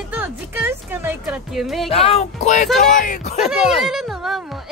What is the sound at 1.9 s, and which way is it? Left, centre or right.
Speech, centre.